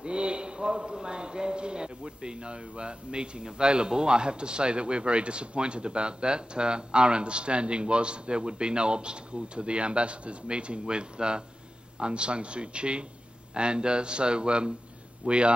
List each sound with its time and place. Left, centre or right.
0.0 s a man's voice: right